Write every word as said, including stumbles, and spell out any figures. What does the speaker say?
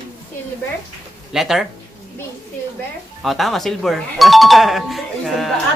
Silver. Letter? B. Silver. Oh, tama, silver. Ah,